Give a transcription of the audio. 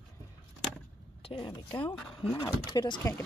There we go. Now the critters can't get